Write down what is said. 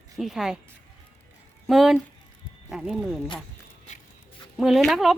นี่ใคร หมื่น นี่หมื่นค่ะ หมื่นหรือนักรบ